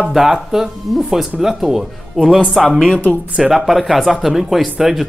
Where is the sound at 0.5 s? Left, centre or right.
Centre.